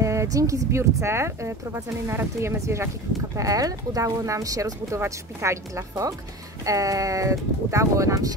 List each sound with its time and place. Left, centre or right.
0.0 s speech: right